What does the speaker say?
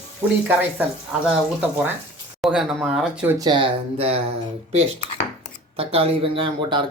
புளி கரைசல் அதை ஊற்ற போகிறேன். போக நம்ம அரைச்சி வச்ச இந்த பேஸ்ட், தக்காளி வெங்காயம் போட்டு அரைச்சி.